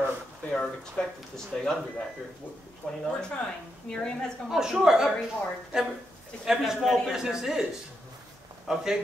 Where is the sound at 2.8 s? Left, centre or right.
Centre.